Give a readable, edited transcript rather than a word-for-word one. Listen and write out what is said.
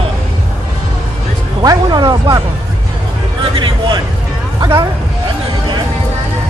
The white one or the black one? The burgundy one. I got it. I know you got it.